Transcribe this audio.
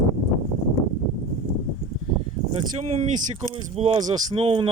На цьому місці колись була заснована.